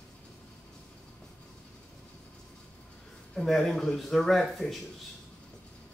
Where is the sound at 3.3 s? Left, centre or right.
Centre.